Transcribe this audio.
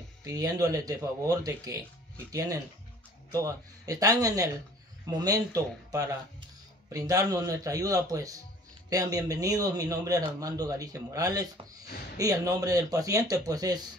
Pidiéndoles de favor de que si tienen están en el momento para brindarnos nuestra ayuda, pues sean bienvenidos. Mi nombre es Armando Galicia Morales y el nombre del paciente pues es